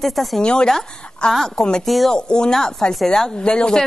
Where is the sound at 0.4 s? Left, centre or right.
Left.